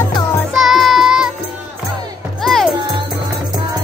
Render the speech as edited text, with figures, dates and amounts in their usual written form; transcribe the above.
Hey.